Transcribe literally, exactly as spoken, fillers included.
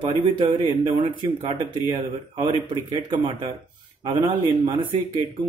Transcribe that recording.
பரிவு தவிர எந்த உணர்ச்சியும் காட்டத் தெரியாதவர். அவர் இப்படி கேட்க மாட்டார். அதனால் என் மனசே கேட்கும்.